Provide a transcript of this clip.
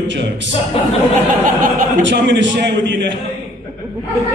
Jokes, which I'm going to share with you now.